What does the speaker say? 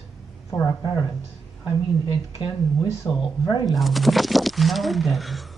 For a parrot, I mean. It can whistle very loudly now and then.